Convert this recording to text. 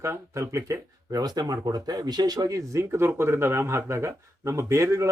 ತಲುಪಲಿಕ್ಕೆ ವ್ಯವಸ್ಥೆ ಮಾಡಿಕೊಡುತ್ತೆ. ವಿಶೇಷವಾಗಿ ಜಿಂಕ್ ದೊರಕೋದ್ರಿಂದ ವ್ಯಾಮ್ ಹಾಕಿದಾಗ ನಮ್ಮ ಬೇರುಗಳ.